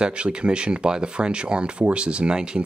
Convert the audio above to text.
Actually commissioned by the French Armed Forces in 19.